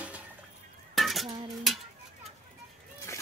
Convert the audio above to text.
सारे।